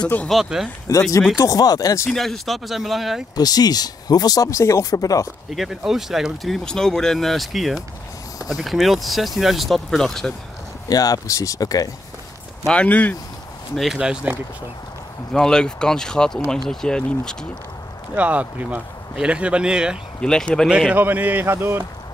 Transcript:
Toch wat, hè? Je moet toch wat. En het 10.000 stappen zijn belangrijk. Precies. Hoeveel stappen zet je ongeveer per dag? Ik heb in Oostenrijk, heb ik toen niet mocht snowboarden en skiën, heb ik gemiddeld 16.000 stappen per dag gezet. Ja, precies. Oké. Maar nu 9.000 denk ik of zo. Je hebt wel een leuke vakantie gehad, ondanks dat je niet mocht skiën. Ja, prima. En je legt je erbij neer, hè? Je legt je erbij neer. Je legt je er gewoon bij neer en je gaat door.